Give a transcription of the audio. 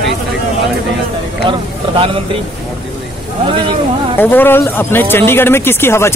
और प्रधानमंत्री मोदी जी को। ओवरऑल अपने चंडीगढ़ में किसकी हवा?